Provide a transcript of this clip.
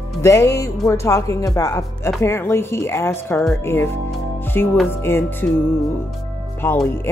They were talking about, apparently he asked her if she was into